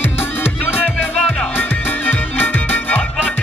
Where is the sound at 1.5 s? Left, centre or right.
Left.